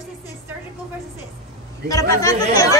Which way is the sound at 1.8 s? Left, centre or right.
Centre.